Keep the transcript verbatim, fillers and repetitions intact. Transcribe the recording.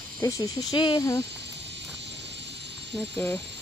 Thế xí xí xí hả nó chị.